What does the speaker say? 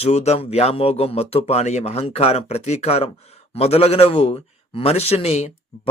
జూదం, వ్యామోహం, మత్తుపానీయం, అహంకారం, ప్రతీకారం మొదలగునవు మనిషిని.